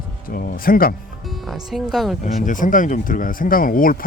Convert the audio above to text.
생강. 아, 생강을 또 이제 생강이 좀 들어가요. 생강은 5월